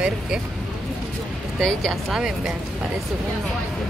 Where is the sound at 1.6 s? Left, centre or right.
Centre.